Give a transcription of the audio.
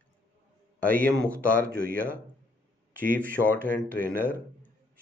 I am Mukhtar Joiya, Chief Shorthand Trainer.